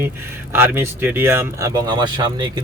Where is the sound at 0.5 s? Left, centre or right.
Centre.